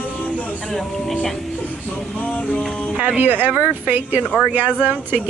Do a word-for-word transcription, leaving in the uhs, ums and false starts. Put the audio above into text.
I don't know. I can't. Have you ever faked an orgasm to